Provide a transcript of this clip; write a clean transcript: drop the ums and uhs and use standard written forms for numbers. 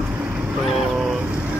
तो।